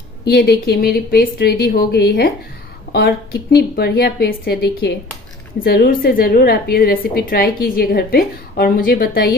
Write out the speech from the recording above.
ये देखिए मेरी पेस्ट रेडी हो गई है और कितनी बढ़िया पेस्ट है। देखिए ज़रूर से ज़रूर आप ये रेसिपी ट्राई कीजिए घर पे और मुझे बताइए।